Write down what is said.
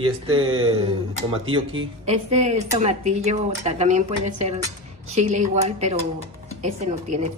¿Y este tomatillo aquí? Este es tomatillo, también puede ser chile igual, pero este no tiene.